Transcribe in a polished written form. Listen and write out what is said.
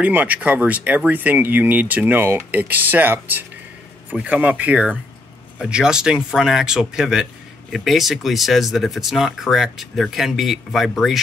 Pretty much covers everything you need to know, except if we come up here, adjusting front axle pivot, it basically says that if it's not correct, there can be vibration.